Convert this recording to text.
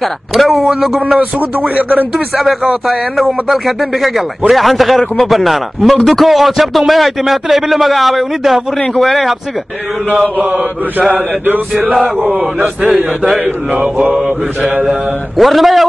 Warawoodla gubnaba sugudda wixii qaran dubis abay qabataa ee innagu ma dalka dembi ka gallay. Waryaxanta khayr kuma bannaana. Mogdukow oo jabtung may haytay mehatila ibila magacaabay unidaha furniinka weelay habsiga. Warnimaya.